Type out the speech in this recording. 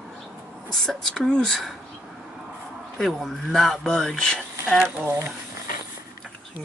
Set screws, they will not budge at all.